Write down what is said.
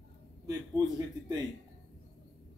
Depois a gente tem.